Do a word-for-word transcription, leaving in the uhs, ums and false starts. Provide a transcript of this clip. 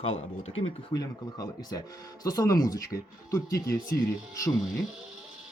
Або такими хвилями колихали, і все. Стосовно музички, тут тільки сірі шуми.